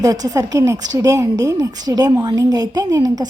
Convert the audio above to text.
ఇది వచ్చేసరికి next day అండి. Next day morning అయితే నేను ఇంకా